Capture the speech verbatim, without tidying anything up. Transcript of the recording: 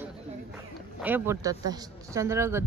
Airport tata Chandragarh.